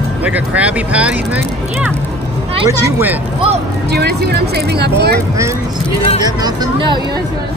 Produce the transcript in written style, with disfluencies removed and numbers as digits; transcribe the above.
Like a Krabby Patty thing? Yeah. What'd you win? Well, do you want to see what I'm saving up for? Bowling pins? You didn't get nothing? No, you want to see what I'm